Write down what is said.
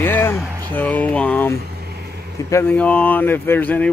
Yeah, so depending on if there's any